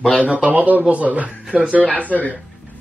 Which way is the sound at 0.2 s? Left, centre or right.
Right.